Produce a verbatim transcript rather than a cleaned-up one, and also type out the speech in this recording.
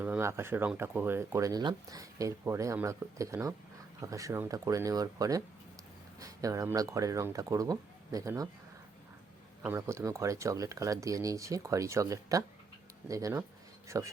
আমরা আকাশের রঙটা করে করে নিলাম। এরপরে আমরা দেখে নাও, আকাশের রঙটা করে নেওয়ার পরে এবার আমরা ঘরের রঙটা করব। দেখে নাও, আমরা প্রথমে ঘরের চকলেট কালার দিয়ে নিয়েছি, খয়েরি চকলেটটা। দেখে নাও সব।